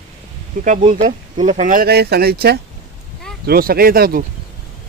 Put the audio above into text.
तू का बोलतो? तुला सांगायचं काय सांगायची इच्छा आहे? रोज सकाळी येतं का तू?